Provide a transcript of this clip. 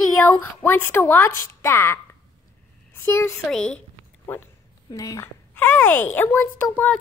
Wants to watch that. Seriously. What? Nee. Hey, it wants to watch.